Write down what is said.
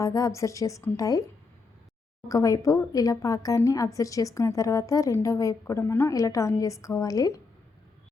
బాగా అబ్జర్వ్ చేసుకుంటాయి. ఒకవైపు ఇలా పాకాన్ని అబ్జర్వ్ చేసుకున్న తర్వాత రెండో వైపు కూడా మనం ఇలా టర్న్ చేసుకోవాలి.